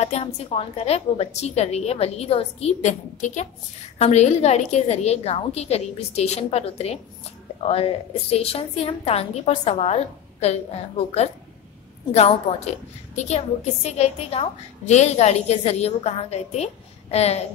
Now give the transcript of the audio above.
बातें हमसे कौन कर रहा है? वो बच्ची कर रही है, वलीद और उसकी बहन, ठीक है। हम रेलगाड़ी के ज़रिए गांव के करीबी स्टेशन पर उतरे और स्टेशन से हम तांगे पर सवार होकर गांव पहुंचे, ठीक है। वो किससे गए थे गांव? रेलगाड़ी के ज़रिए। वो कहाँ गए थे?